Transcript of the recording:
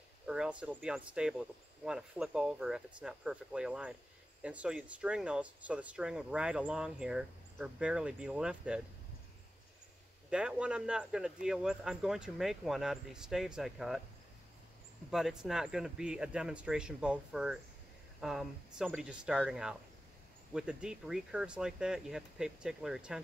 or else it'll be unstable. It'll want to flip over if it's not perfectly aligned. And so you'd string those so the string would ride along here or barely be lifted. That one I'm not going to deal with. I'm going to make one out of these staves I cut, but it's not going to be a demonstration bow for somebody just starting out. With the deep recurves like that, you have to pay particular attention.